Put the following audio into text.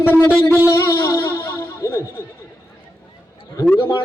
ನಡೆಯಂಗಿಲ್ಲ. ಏನ ಹಂಗ.